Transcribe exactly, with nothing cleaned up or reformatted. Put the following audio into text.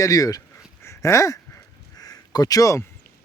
Geliyor. He? Koçum.